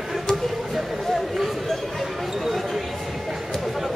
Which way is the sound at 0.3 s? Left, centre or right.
Left.